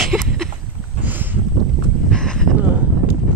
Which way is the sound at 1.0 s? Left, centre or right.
Right.